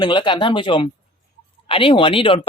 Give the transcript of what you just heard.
หนึ่งแล้วกันท่านผู้ชม อันนี้หัวนี้โดน